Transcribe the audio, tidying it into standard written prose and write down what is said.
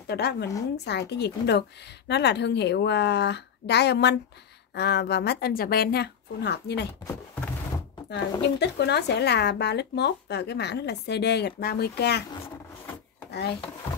Từ đó mình muốn xài cái gì cũng được. Nó là thương hiệu Diamond và Made in Japan ha, full hộp như này. Dung tích của nó sẽ là 3 lít 1 và cái mã nó là CD-30K. Đây.